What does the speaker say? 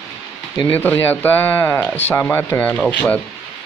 Ini ternyata sama dengan obat.